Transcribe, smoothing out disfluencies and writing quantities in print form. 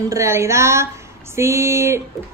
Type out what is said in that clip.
En realidad, sí.